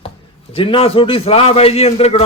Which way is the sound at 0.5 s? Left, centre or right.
Centre.